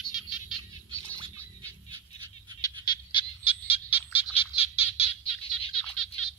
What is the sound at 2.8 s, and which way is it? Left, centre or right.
Frog, centre.